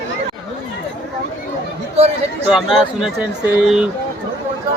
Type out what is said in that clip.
তো আপনারা শুনেছেন সেই।